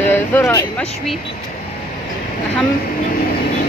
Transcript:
الذرة المشوي أهم.